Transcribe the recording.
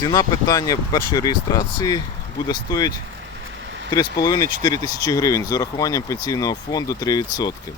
Ціна питання першої реєстрації буде стоїть 3,5-4 тисячі гривень з урахуванням пенсійного фонду 3%.